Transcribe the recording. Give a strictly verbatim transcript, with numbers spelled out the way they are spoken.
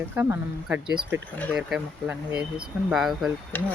మనం కట్ చేసి పెట్టుకున్న బీరకాయ ముక్కలన్నీ వేసేసుకొని బాగా కలుపుకొని.